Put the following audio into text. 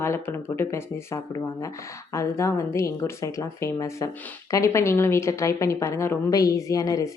வாழைப்பழம் போட்டு பிசைஞ்சு சாப்பிடுவாங்க. அதுதான் வந்து எங்கள் ஊர் சைட்லாம் ஃபேமஸ்ஸு. கண்டிப்பாக நீங்களும் வீட்டில் ட்ரை பண்ணி பாருங்கள். ரொம்ப ஈஸியான ரெசிபி.